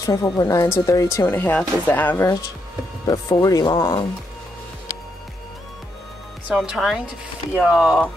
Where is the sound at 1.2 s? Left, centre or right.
Left.